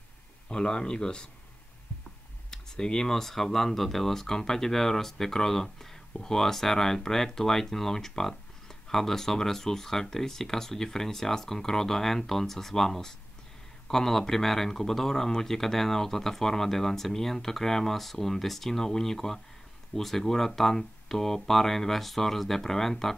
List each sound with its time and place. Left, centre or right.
0.5 s speech: centre
2.5 s speech: centre